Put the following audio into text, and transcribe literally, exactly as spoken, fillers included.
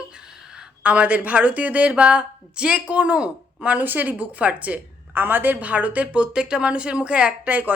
আমাদের ভারতীয়দের বা যে কোনো মানুষেরই বুক ফাটছে। আমাদের ভারতের প্রত্যেকটা মানুষের মুখে একটাই কথা।